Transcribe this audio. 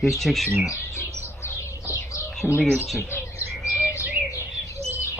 Geçecek şimdi. Şimdi geçecek.